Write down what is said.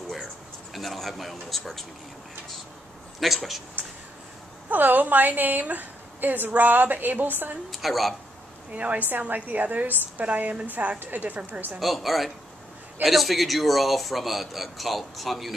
Aware. And then I'll have my own little Sparks McGee in my house. Next question. Hello, my name is Rob Abelson. Hi, Rob. I know I sound like the others, but I am in fact a different person. Oh, all right. I just figured you were all from a commune.